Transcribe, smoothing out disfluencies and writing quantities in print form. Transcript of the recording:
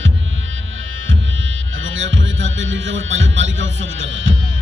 এবং এরপরে থাকবে মির্জাপুর পাইলট বালিকা উচ্চ বিদ্যালয়।